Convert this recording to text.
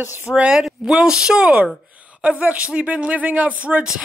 Fred? Well, sure. I've actually been living at Fred's